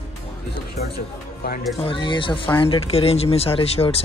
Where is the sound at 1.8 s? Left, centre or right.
Centre.